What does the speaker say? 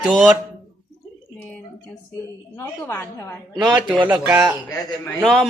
โจทย์ แม่นจังซี่เนาะคือหวานใช่ไหม นอโจทย์แล้วก็ อีกแล้วใช่ไหม นอ